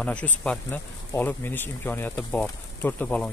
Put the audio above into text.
Mana shu Sparkni olib minish imkoniyati bor. To'rtta balon.